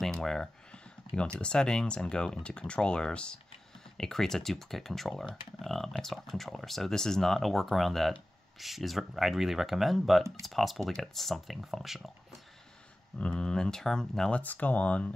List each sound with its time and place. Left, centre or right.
0.0 s computer keyboard: centre
1.4 s speech: centre
13.2 s speech: centre
14.4 s speech: left